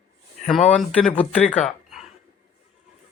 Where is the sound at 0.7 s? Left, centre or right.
Centre.